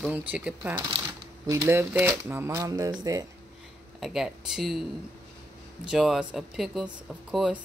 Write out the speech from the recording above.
Boom Chicka Pop. We love that. My mom loves that. I got 2 jars of pickles, of course.